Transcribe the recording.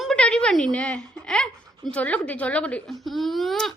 அடிப்பா நீனு. சொல்லக்குட்டி சொல்லக்குட்டி.